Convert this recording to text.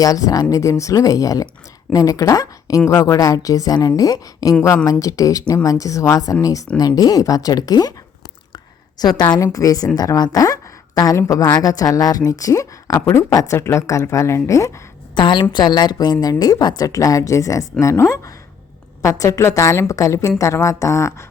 వేయాల్సిన అన్ని దినుసులు వేయాలి. నేను ఇక్కడ ఇంగువ కూడా యాడ్ చేశానండి. ఇంగువ మంచి టేస్ట్ని, మంచి సువాసనని ఇస్తుందండి ఈ పచ్చడికి. సో తాలింపు వేసిన తర్వాత తాలింపు బాగా చల్లారనిచ్చి అప్పుడు పచ్చట్లో కలపాలండి. తాలింపు చల్లారిపోయిందండి, పచ్చట్లో యాడ్ చేసేస్తున్నాను. పచ్చట్లో తాలింపు కలిపిన తర్వాత